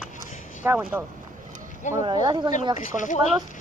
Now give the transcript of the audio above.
Cago en todo. Bueno, la verdad es que soy muy ágil con los palos.